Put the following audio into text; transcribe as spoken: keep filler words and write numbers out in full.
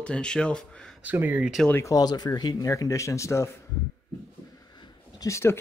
Built-in shelf. It's gonna be your utility closet for your heat and air conditioning stuff. Just still